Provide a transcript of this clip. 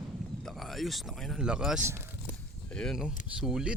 Takayos, tangina, lakas. Ayun oh, sulit.